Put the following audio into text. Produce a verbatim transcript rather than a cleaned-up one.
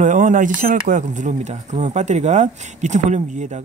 어, 나 이제 시작할 거야. 그럼 누릅니다. 그러면 배터리가 리튬 폴리머 위에다가.